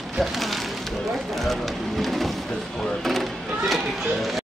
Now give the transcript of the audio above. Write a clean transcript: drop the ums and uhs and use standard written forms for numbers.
I don't know if you need, because for. I took a picture.